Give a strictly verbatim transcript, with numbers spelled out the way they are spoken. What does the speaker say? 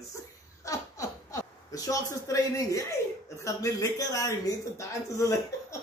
The Sharks is training. Hey, het gaat net lekker aan. Die mense dans as hulle.